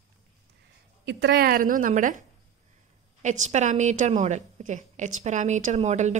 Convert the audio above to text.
ഇത്രയായിരുന്നു നമ്മുടെ H parameter model. Okay, H parameter മോഡലിന്റെ.